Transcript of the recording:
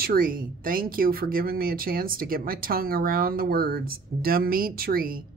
Thank you for giving me a chance to get my tongue around the words. Dimitri.